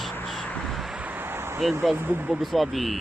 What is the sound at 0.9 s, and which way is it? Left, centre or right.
Vehicle, right.